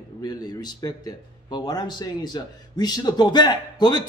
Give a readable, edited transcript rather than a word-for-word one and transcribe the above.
Really respect that. But what I'm saying is we should go back. Go back.